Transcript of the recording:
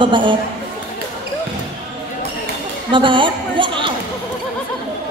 Mabait? Mabait? Yeah!